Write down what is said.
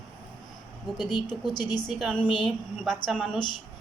বুকে দিয়ে একটু কুচি দিচ্ছি, কারণ মেয়ে বাচ্চা মানুষ।